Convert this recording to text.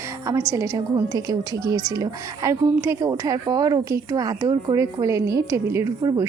আমার ছেলেটা ঘুম থেকে উঠে গিয়েছিল। আর ঘুম থেকে ওঠার পর ওকে একটু আদর করে কোলে নিয়ে টেবিলের উপর।